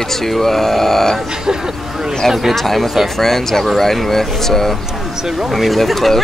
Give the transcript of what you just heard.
To have a good time with our friends that we're riding with, so, and we live close.